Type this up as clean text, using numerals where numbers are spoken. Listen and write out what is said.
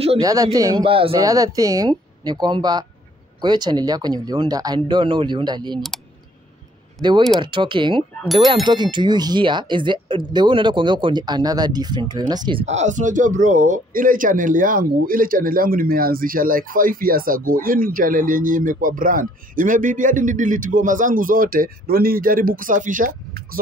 The other thing, Mbaya sana. The other thing ni kwamba kwa hiyo channel yako yenye uliunda, I don't know uliunda lini. The way you are talking, the way I'm talking to you here is the way unaenda kuongea huko ni another different way. Unasikiza? Ah, si unajua bro, ile channel yangu nimeanzisha like 5 years ago. Hiyo ni channel yenye imekuwa brand. Imebidi hadi ni delete ngoma zangu zote ndo nijaribu kusafisha.